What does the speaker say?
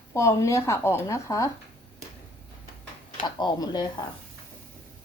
กรองเนื้อค่ะออกนะคะ ตักออกหมดเลยค่ะ